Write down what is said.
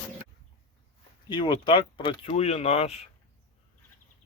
І отак працює наш.